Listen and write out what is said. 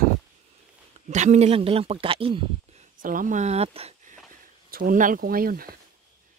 Dami nilang dalang pagkain. Salamat. Sunal ko ngayon.